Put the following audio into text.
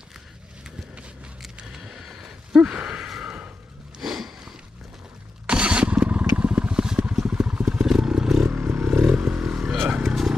Whew.